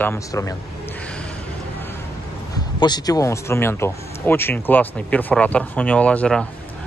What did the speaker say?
Сам инструмент. По сетевому инструменту очень классный перфоратор у неолазера.